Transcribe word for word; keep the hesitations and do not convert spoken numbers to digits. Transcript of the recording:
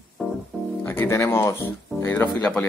Aquí tenemos la hidrófila.